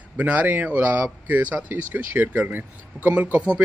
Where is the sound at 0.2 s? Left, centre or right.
Right.